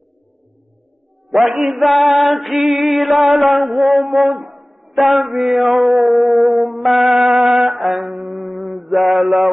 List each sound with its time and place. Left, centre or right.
1.3 s mantra: centre
4.5 s music: centre
8.1 s a sound: centre
8.4 s mantra: centre